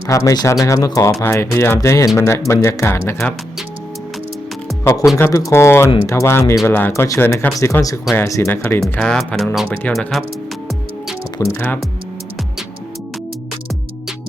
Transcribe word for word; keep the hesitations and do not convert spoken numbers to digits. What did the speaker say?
ภาพไม่ชัดนะครับต้องขออภัยพยายามจะให้เห็นบรรยากาศนะครับ ขอบคุณครับทุกคน ถ้าว่างมีเวลาก็เชิญนะครับซีคอนสแควร์ศรีนครินทร์ครับพาน้องๆไปเที่ยวนะครับ ขอบคุณครับ